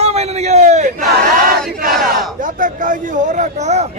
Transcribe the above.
ಸಿದ್ದರಾಮಯ್ಯನಿಗೆ ಯಾತಕ್ಕಾಗಿ ಹೋರಾಟ?